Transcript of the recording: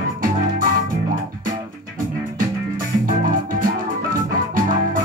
(no speech)